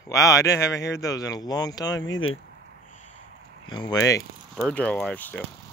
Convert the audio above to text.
Wow, I haven't heard those in a long time either. No way. Birds are alive still.